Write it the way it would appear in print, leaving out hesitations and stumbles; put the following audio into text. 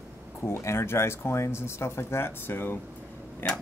Cool energized coins and stuff like that. So yeah,